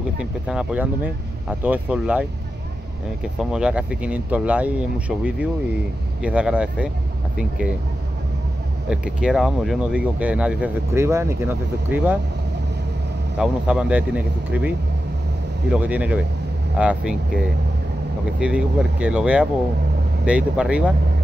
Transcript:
Que siempre están apoyándome, a todos esos likes, que somos ya casi 500 likes en muchos vídeos y es de agradecer. Así que el que quiera, vamos, yo no digo que nadie se suscriba ni que no se suscriba, cada uno sabe dónde tiene que suscribir y lo que tiene que ver. Así que lo que sí digo, el que lo vea, pues dedito para arriba.